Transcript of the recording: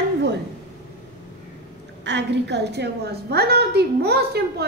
And wool. Agriculture was one of the most important.